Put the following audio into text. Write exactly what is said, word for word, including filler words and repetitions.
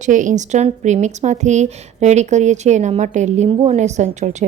છે instant પ્રીમિક્સમાંથી ready કરીએ છીએ. એના માટે લીંબુ અને સંચળ છે.